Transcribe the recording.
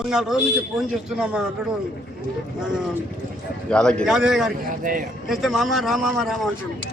4 రోజుల నుంచి ఫోన్ చేస్తున్నా మా అల్లుడు యాదయ్య గారికి చేస్తే మామ రామామ రామ అంటున్నాడు.